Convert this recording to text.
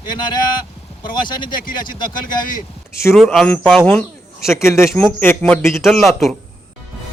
येणाऱ्या प्रवाशांनी देखील याची दखल घ्यावी. शिरूर अनंतपाळहून शकील देशमुख, एकमत डिजिटल, लातूर.